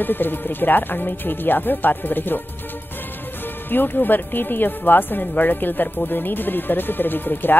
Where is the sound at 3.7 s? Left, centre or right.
Left.